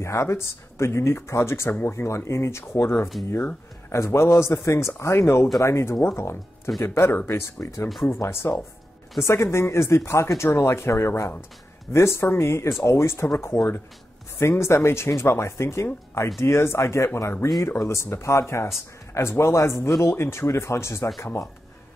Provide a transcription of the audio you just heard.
Habits, the unique projects I'm working on in each quarter of the year, as well as the things I know that I need to work on to get better, basically, to improve myself. The second thing is the pocket journal I carry around. This, for me, is always to record things that may change about my thinking, ideas I get when I read or listen to podcasts, as well as little intuitive hunches that come up.